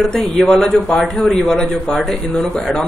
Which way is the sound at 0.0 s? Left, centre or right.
Centre.